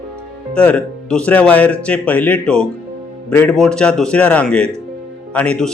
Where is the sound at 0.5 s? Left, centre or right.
Centre.